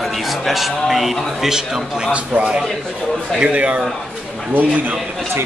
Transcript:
These fresh-made fish dumplings fried. Here they are rolling them. The